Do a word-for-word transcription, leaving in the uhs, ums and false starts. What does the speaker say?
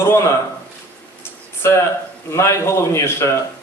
Оборона – це найголовніше.